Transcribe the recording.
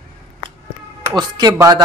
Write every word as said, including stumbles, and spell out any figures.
उसके बाद।